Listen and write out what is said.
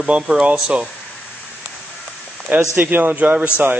Bumper also. As taken on the driver's side.